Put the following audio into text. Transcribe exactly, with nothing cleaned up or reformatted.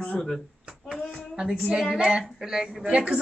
Hadi güle güle. Güle güle. Gel kızım.